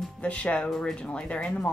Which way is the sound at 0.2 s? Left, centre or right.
Left.